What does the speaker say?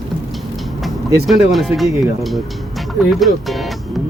ಎಷ್ಟು ಗಂಟೆಗೆ ಹೋಗೋಣ ಸ್ವಿಗ್ಗಿಗೆ ಈಗ? ಇಬ್ರು ಹೋಗ್ತೀರಾ?